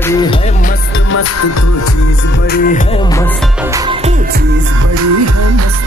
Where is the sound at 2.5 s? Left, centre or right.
Left.